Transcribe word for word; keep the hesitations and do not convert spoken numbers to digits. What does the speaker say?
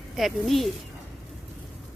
แอบอยู่นี่